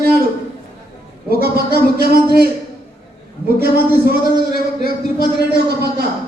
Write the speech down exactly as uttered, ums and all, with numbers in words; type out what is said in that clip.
ఒక పక్క ముఖ్యమంత్రి, ముఖ్యమంత్రి సోదరుడు రేవంత్ తిరుపతి రెడ్డి ఒక పక్క.